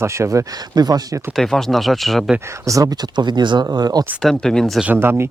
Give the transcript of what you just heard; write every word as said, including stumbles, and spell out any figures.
Zasiewy. No i właśnie tutaj ważna rzecz, żeby zrobić odpowiednie odstępy między rzędami.